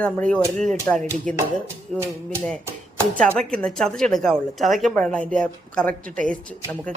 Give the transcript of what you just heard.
നമ്മൾ ഈ ഉരലിലിട്ടാണ് ഇടിക്കുന്നത്. പിന്നെ ഈ ചതച്ചെടുക്കാവുള്ളൂ. ചതയ്ക്കുമ്പോഴാണ് അതിന്റെ കറക്റ്റ് ടേസ്റ്റ് നമുക്ക്.